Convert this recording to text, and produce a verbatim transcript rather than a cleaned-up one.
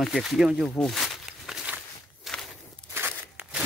Aqui, aqui onde eu vou.